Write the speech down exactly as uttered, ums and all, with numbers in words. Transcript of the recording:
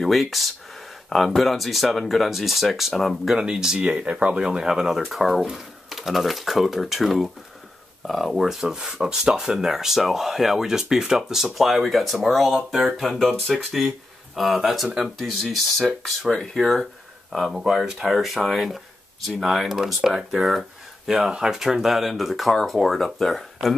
Weeks. I'm good on Z seven, good on Z six, and I'm gonna need Z eight. I probably only have another car, another coat or two uh, worth of, of stuff in there. So yeah, we just beefed up the supply. We got some Earl up there, ten dub sixty. Uh, that's an empty Z six right here. Uh, Meguiar's Tire Shine, Z nine one's back there. Yeah, I've turned that into the car horde up there. And